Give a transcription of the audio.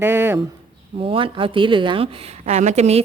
เดิม ม้วนเอาสีเหลืองมันจะมี